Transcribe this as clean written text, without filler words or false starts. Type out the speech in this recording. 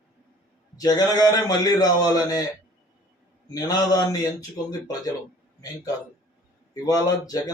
జగన్ గారే మళ్ళీ రావాలనే నినాదాన్ని ఎంచుకుంది ప్రజలు, మేం కాదు. ఇవాళ జగన్.